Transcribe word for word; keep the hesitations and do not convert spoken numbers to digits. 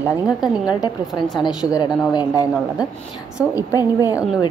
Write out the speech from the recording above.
നിങ്ങൾക്ക് നിങ്ങളുടെ പ്രിഫറൻസാണ് ഷുഗർ ഇടണോ വേണ്ട എന്നുള്ളത്. സോ ഇപ്പോൾ എനിവേ ഒന്നും.